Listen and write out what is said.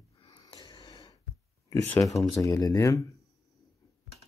Düz sayfamıza gelelim.